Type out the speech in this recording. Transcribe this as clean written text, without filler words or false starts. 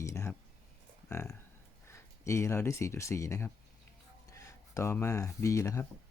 นะครับ A เราได้ 4.4 นะครับ ต่อมา B แล้วครับ